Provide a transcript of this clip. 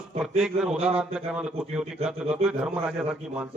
प्रत्येक जण उदार अंतकरणाला कोटी होती खर्च करतोय. धर्मराजासारखी माणसं.